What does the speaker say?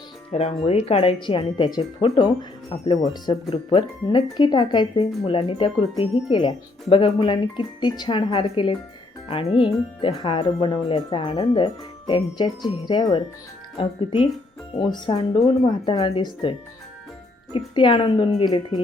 रांगोळी काढायची आणि त्याचे फोटो आपल्या व्हॉट्सअप ग्रुपवर नक्की टाकायचे. मुलांनी त्या कृतीही केल्या. बघा, मुलांनी किती छान हार केलेत आणि ते हार बनवल्याचा आनंद त्यांच्या चेहऱ्यावर अगदी ओसांडून वाहताना दिसतोय. किती आनंदून गेलेत ही.